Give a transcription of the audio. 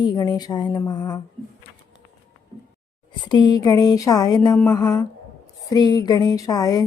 गणेशाय नमः. श्री गणेशाय नमः. श्री गणेशाय.